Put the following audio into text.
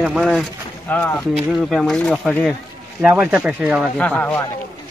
مړه. 5 روپۍ مې یو خو ډېر لاول ته پیسې راوړه. ها، واله.